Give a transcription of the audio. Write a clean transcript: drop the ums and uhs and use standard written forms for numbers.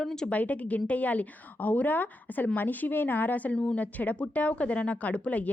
నుంచి బయటకి గెంటేయాలి. అవురా అసలు మనిషివే నారా, అసలు నువ్వు నా చెడపుట్టావు కదరా నా కడుపులో.